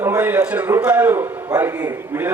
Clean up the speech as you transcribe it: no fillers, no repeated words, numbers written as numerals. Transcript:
90 లక్షల రూపాయలు వారికి విడుదల.